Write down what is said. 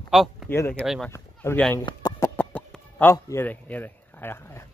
आओ ये देखें भाई माशाल्लाह अभी आएंगे, आओ ये देखें, ये देखें, आया आया।